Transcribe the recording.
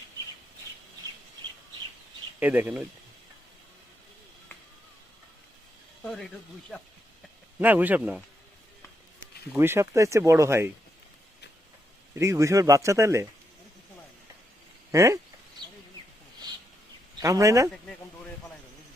এই দেখেন, ওই না গুইসাপ না, গুইসাপ তো হচ্ছে বড় হয়। এটা কি গুইসাপের বাচ্চা তাহলে? হ্যাঁ, কামড়ায় না?